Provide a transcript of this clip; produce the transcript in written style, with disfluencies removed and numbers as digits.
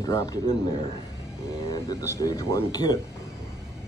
Dropped it in there and did the stage one kit.